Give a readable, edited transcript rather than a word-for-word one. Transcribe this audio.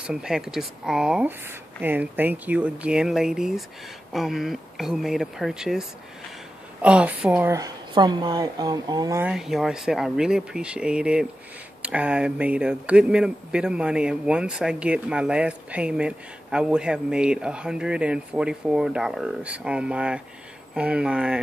Some packages off, and thank you again, ladies, who made a purchase from my online yard sale. I really appreciate it. I made a good bit of money, and once I get my last payment, I would have made $144 on my online.